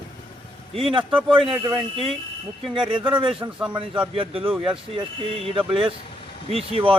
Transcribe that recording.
ఈ నష్టపోయినటువంటి ముఖ్యంగా రిజర్వేషన్ సంబంధించిన అభ్యర్థులు SC, ST, EWS, BC వారు.